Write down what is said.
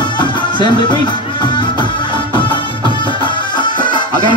Same repeat. Again.